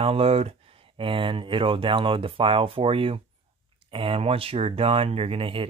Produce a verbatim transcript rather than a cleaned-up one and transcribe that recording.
Download, and it'll download the file for you. And once you're done, you're gonna hit